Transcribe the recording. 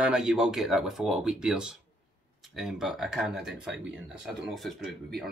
You will get that with a lot of wheat beers, but I can identify wheat in this. I don't know if it's brewed with wheat or